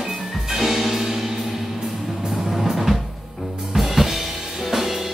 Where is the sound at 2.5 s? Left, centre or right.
Centre.